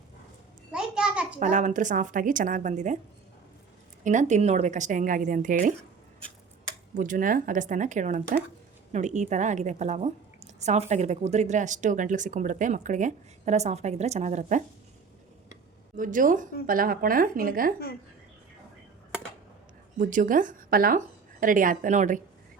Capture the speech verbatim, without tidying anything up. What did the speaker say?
ಪಲಾವ್ ಅಂತೂ ಸಾಫ್ಟಾಗಿ ಚೆನ್ನಾಗಿ ಬಂದಿದೆ. ಇನ್ನು ತಿಂದು ನೋಡ್ಬೇಕಷ್ಟೇ ಹೆಂಗಾಗಿದೆ ಅಂತ ಹೇಳಿ. ಬುಜ್ಜುನ ಅಗಸ್ತ್ಯನ ಕೇಳೋಣಂತ. ನೋಡಿ, ಈ ಥರ ಆಗಿದೆ ಪಲಾವು. ಸಾಫ್ಟಾಗಿರ್ಬೇಕು, ಉದುರಿದ್ರೆ ಅಷ್ಟು ಗಂಟ್ಲಿಗೆ ಸಿಕ್ಕೊಂಡ್ಬಿಡುತ್ತೆ ಮಕ್ಕಳಿಗೆ. ಈ ಥರ ಸಾಫ್ಟಾಗಿದ್ದರೆ ಚೆನ್ನಾಗಿರುತ್ತೆ. ಬುಜ್ಜು, ಪಲಾವ್ ಹಾಕೋಣ ನಿನಗೆ. ಬುಜ್ಜುಗ ಪಲಾವ್ ರೆಡಿ ಆಯ್ತು ನೋಡ್ರಿ.